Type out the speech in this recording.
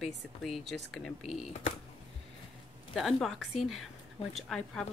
Basically just gonna be the unboxing, which I probably